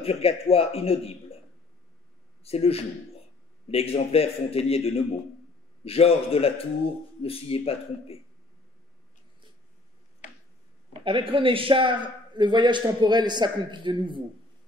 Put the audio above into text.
Purgatoire inaudible. C'est le jour, l'exemplaire Fontanier de Nemours. Georges de la Tour ne s'y est pas trompé. Avec René Char, le voyage temporel s'accomplit de nouveau.